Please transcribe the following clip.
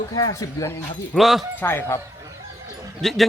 แค่10 เดือนเองครับพี่ เหรอ ใช่ครับ ยัง